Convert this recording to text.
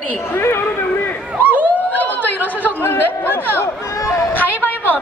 먼저 일어서셨는데? 가위바위보.